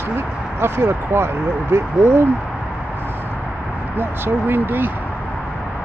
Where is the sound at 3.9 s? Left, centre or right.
Right.